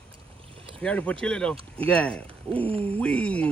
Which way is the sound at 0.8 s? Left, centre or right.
Centre.